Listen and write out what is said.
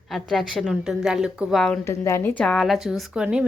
Attraction ఉంటుందా, look బాగుంటుందా అని చాలా చూసుకొని.